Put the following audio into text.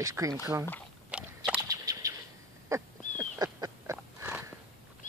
Ice cream cone.